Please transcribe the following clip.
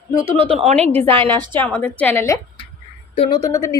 নতুন নতুন অনেক ডিজাইন আসছে আমাদের চ্যানেলে, তো নতুন নতুন।